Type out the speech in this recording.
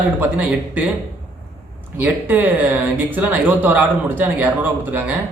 Target பார்த்தீங்கன்னா 8 கிக்ஸில் நான் 21 order முடிச்சேன். எனக்கு 200 ரூவா கொடுத்துருக்காங்க.